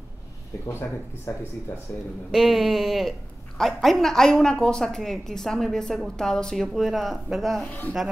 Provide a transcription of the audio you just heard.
De cosas que quizá quisiste hacer. Hay una cosa que quizás me hubiese gustado, si yo pudiera, ¿verdad?, dar.